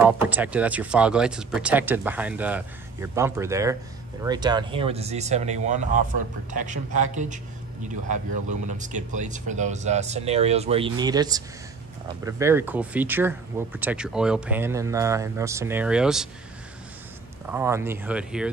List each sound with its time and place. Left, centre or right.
0.0 s speech: centre
17.5 s speech: centre